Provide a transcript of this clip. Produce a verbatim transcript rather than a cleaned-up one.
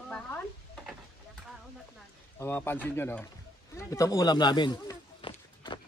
Kung mapapansin nyo, no? Itong ulam namin.